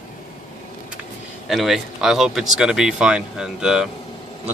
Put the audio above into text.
Anyway, I hope it's gonna be fine, and.